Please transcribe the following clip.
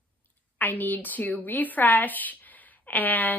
I need to refresh and